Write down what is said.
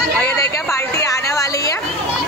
और ये देखिए पार्टी आने वाली है।